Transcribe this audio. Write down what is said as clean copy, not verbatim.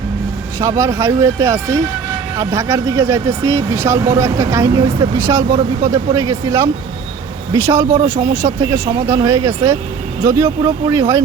সাভার হাইওয়েতে আছি আর ঢাকার দিকে যাইতেছি। বিশাল বড় একটা কাহিনী হয়েছে, বিশাল বড় বিপদে পড়ে গেছিলাম, বিশাল বড় সমস্যার থেকে সমাধান হয়ে গেছে, যদিও পুরোপুরি হয়।